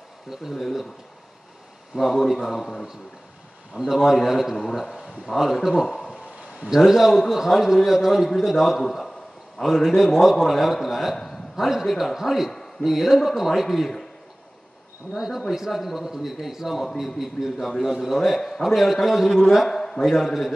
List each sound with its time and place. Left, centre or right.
0.3 s a man's voice: centre
2.0 s a man's voice: centre
3.7 s a man's voice: centre
15.1 s a man's voice: centre